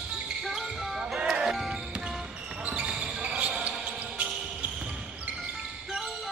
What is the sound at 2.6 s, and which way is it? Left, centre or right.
Basketball bounce, right.